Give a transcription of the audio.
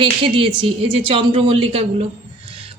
রেখে দিয়েছি, এই যে চন্দ্রমল্লিকাগুলো।